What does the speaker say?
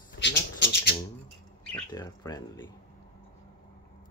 Not so tame, but they are friendly.